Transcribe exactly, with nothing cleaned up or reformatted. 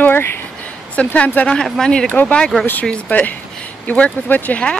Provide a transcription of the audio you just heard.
Sometimes I don't have money to go buy groceries, but you work with what you have.